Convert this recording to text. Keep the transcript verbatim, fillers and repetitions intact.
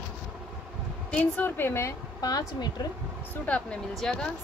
तीन सौ रुपये में पाँच मीटर सूट आपने मिल जाएगा।